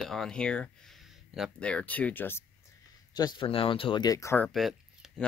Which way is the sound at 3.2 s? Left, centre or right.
Left.